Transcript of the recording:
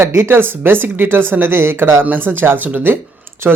Details, basic details అనేది ఇక్కడ mention చేయాల్సి ఉంటుంది. సో